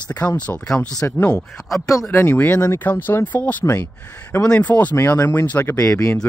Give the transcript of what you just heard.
The council. The council said no. I built it anyway, and then the council enforced me. And when they enforced me, I then whinged like a baby and